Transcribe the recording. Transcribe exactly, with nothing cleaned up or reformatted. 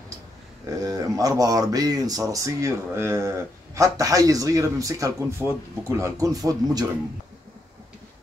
ام أربعة وأربعين، صراصير، حتى حي صغيرة بيمسكها القنفذ بكلها. القنفذ مجرم.